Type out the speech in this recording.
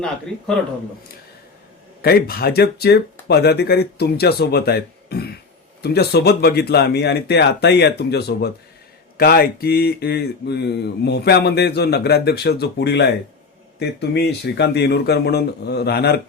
आखरी खरं ठरलं. काही भाजपचे पदाधिकारी तुमच्यासोबत आहेत, तुमच्यासोबत बघितलं आम्ही आणि ते आताही आहेत तुमच्यासोबत. काय की मोहप्यामध्ये जो नगराध्यक्ष जो पुढील आहे ते तुम्ही श्रीकांत येनुरकर म्हणून राहणार?